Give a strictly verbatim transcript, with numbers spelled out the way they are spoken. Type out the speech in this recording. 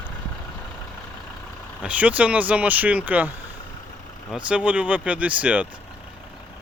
А що це в нас за машинка? А це Volvo V п'ятдесят.